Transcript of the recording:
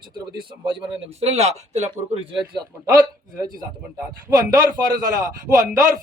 छत्रपती संभाजी महाराजांना विसरेल ना, त्याला खरोखर हिजड्याची जात म्हणतात, हिजड्याची जात म्हणतात. व अंधार फार झाला, व अंधार.